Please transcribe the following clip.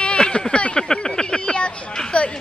You put your booty up, you put your